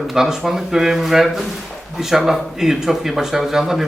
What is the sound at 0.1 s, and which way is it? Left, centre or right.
Speech, centre.